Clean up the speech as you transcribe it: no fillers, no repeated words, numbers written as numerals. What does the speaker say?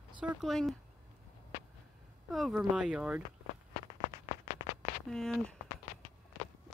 Circling over my yard. And